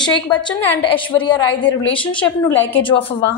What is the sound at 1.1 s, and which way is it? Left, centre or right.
A woman's voice, centre.